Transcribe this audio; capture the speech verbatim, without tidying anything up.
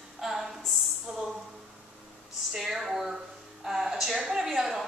Um, little stair or uh, a chair, whatever you have at home.